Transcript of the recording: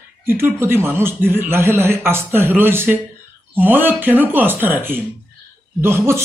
ইটোৰ প্ৰতি মানুহ লাহে লাহে আস্থা হেৰুৱাইছে। মই কেনেকৈ আস্থা ৰাখিম? 10 বছৰ।